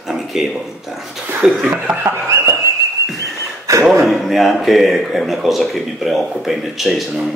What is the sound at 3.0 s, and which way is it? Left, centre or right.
Whistling, right.